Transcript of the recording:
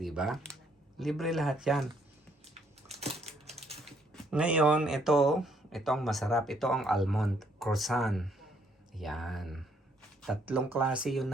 Diba? Libre lahat yan. Ngayon, ito ang masarap. Ito ang almond croissant. Yan. Tatlong klase yun.